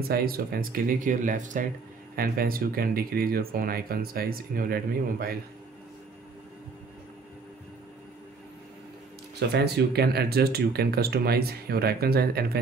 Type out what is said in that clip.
Size. So friends, click here left side and friends, you can decrease your phone icon size in your Redmi mobile. So friends, you can adjust, you can customize your icon size, and friends,